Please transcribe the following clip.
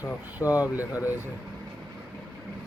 সব সব লেখা রয়েছে।